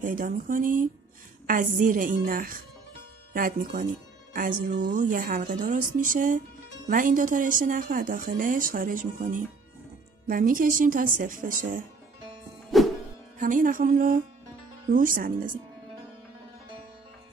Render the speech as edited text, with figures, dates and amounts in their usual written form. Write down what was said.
پیدا می‌کنیم، از زیر این نخ رد می‌کنیم، از رو یه حلقه درست می‌شه و این دوتا رشته نخ رو از داخلش خارج می‌کنیم و می‌کشیم تا صفر بشه. همه نخامون رو روش سر میندازیم.